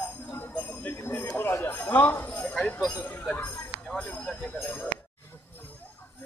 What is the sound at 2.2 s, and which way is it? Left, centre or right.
Jingle bell, left.